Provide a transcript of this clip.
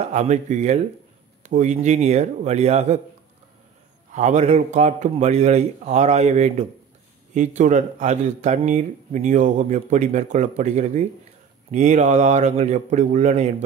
அமைப்பியல் இன்ஜினியர் வழியாக அவர்கள் காட்டும் வழிகளை ஆராய வேண்டும். இத்துடன் அதில் தண்ணீர் விநியோகம் எப்படி மேற்கொள்ளப்படுகிறது, நீர் ஆதாரங்கள் எப்படி உள்ளன என்பது.